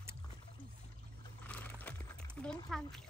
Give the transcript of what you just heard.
Don't